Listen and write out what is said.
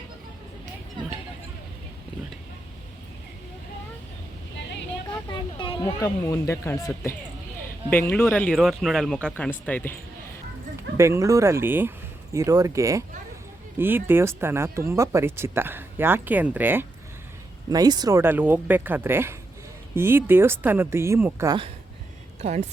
ನೋಡಿ, ನೋಡಿ. ಮುಖ ಮುಂದೆ ಕಾಣಿಸುತ್ತೆ. ಬೆಂಗಳೂರಲ್ಲಿ ಇರೋರು ನೋಡಲ್ಲಿ ಮುಖ ಕಾಣಿಸ್ತಾ ಇದೆ. ಬೆಂಗಳೂರಲ್ಲಿ ಇರೋರಿಗೆ ಈ ದೇವಸ್ಥಾನ ತುಂಬ ಪರಿಚಿತ. ಯಾಕೆ ಅಂದರೆ ನೈಸ್ ರೋಡಲ್ಲಿ ಹೋಗ್ಬೇಕಾದ್ರೆ ಈ ದೇವಸ್ಥಾನದ ಈ ಮುಖ.